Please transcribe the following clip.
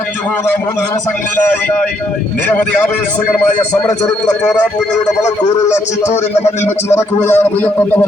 3 ദിവസങ്ങളിലായി നിരവധി ആവേശകരമായ സമരചരിത്ര പോരാട്ടങ്ങളുടെ വളക്കൂറുള്ള ചിറ്റൂരിന്റെ മണ്ണിൽ വെച്ച് നടക്കുകയാണ് പ്രിയപ്പെട്ടവർ.